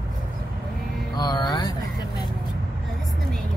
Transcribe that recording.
All right. That's the manual. This is the manual.